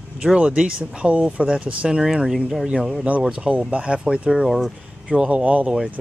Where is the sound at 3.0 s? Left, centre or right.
Centre.